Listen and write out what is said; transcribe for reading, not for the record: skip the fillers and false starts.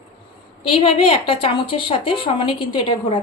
এইভাবে একটা চামচের সাথে সমানে কিন্তু এটা ঘোরাতে।